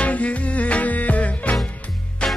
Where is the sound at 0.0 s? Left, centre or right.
Left.